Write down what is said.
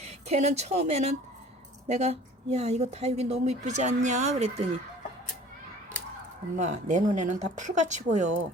걔는 처음에는 내가 야, 이거 다육이 너무 이쁘지 않냐 그랬더니 엄마 내 눈에는 다 풀같이 보여.